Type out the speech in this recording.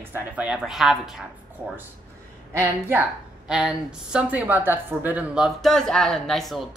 If I ever have a cat, of course. And yeah, and something about that forbidden love does add a nice little